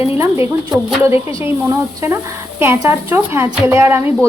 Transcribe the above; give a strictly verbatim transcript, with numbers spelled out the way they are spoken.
নিলাম। দেখুন চোখগুলো দেখে সেই মনে হচ্ছে না প্যাঁচার চোখ। হ্যাঁ, ছেলে আর আমি।